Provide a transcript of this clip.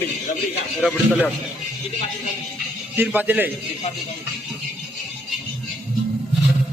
रबडी चालू आहे. तीन पातेले.